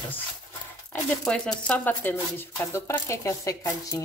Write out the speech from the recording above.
Aí depois é só bater no liquidificador. Pra que que é secadinha?